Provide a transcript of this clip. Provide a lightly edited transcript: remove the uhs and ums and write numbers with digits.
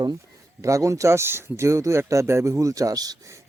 dragon চাষ যেহেতু একটা ব্যয়বহুল চাষ,